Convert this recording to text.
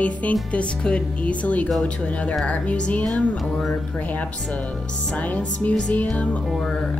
I think this could easily go to another art museum or perhaps a science museum or